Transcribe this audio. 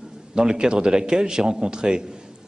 Dans le cadre de laquelle j'ai rencontré.